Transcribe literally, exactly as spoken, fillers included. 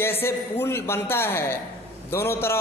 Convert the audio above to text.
जैसे पुल बनता है दोनों तरफ।